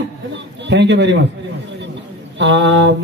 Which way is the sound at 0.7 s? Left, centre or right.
Right.